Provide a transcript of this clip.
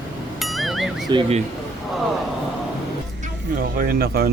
Sige. Okay, naka.